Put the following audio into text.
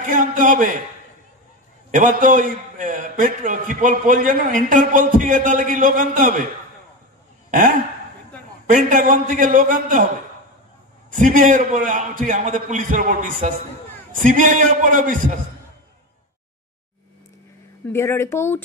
আনতে হবে। এবার তো ওই পেট্রো কি পোল যেন ইন্টারপোল থেকে তাহলে কি লোক আনতে হবে? হ্যাঁ, পেন্টাগন থেকে লোক আনতে হবে। সিবিআই এর উপরে, ঠিক আমাদের পুলিশের উপর বিশ্বাস নেই, সিবিআই এর উপরেও বিশ্বাস নেই। Bureau report.